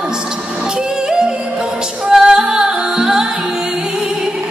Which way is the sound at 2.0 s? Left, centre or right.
Centre.